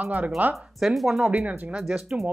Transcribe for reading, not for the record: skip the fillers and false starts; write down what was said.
இருக்கலாம். சென்ட் பண்ணோம் அப்படின்னு நினச்சிங்கன்னா ஜஸ்ட்.